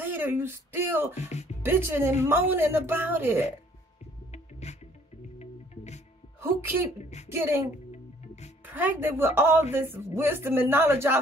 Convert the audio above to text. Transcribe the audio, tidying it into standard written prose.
Later, you still bitching and moaning about it. Who keep getting pregnant with all this wisdom and knowledge?